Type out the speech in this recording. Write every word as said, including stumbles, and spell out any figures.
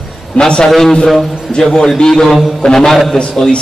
Más adentro llevo olvido como martes o diciembre.